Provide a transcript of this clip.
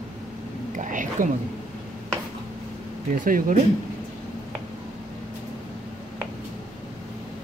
깔끔하게. 그래서 이거를.